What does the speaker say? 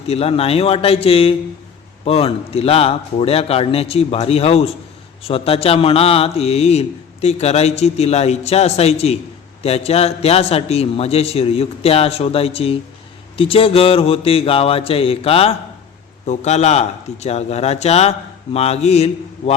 तिला नाही वाटायचे. पण तिला खोड्या काढण्याची भारी हौस. स्वतःच्या मनात येईल ते करायची तिला इच्छा असायची. त्यासाठी मजेशीर युक्त्या शोधायची. तिचे घर होते गावाच्या एका टोकाला. तिच्या घराच्या मागील.